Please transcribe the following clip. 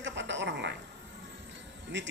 Kepada orang lain. Ini.